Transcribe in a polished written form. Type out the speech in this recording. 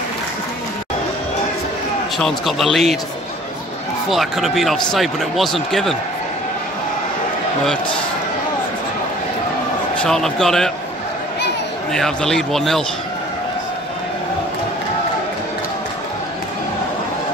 Charlton's got the lead. I thought that could have been offside, but it wasn't given. But Charlton have got it. They have the lead 1-0.